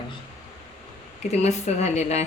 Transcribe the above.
किती मस्त झालेला आहे.